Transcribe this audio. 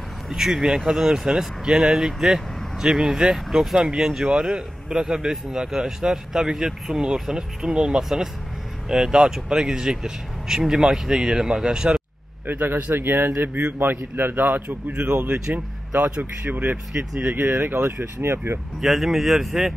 200 bin yen kazanırsanız genellikle cebinize 90 bin yen civarı bırakabilirsiniz arkadaşlar. Tabii ki de tutumlu olursanız, tutumlu olmazsanız daha çok para gidecektir. Şimdi markete gidelim arkadaşlar. Evet arkadaşlar, genelde büyük marketler daha çok ucuz olduğu için daha çok kişi buraya bisikletiyle gelerek alışverişini yapıyor. Geldiğimiz yer ise